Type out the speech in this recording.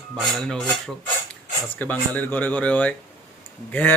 বাঙালি নববর্ষ। আজকে বাঙালির ঘরে ঘরে হয়।